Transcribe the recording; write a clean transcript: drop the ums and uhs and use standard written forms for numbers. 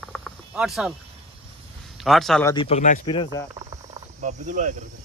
8 साल। 8 साल का दीपक ना एक्सपीरियंस है। भाभी तो लाया कर।